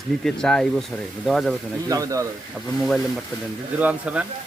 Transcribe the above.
নিতে চায় এই বছরে দেওয়া যাবে তো নাকি? যাবে, দেওয়া যাবে। আপনার মোবাইল নাম্বারটা দেন। 017।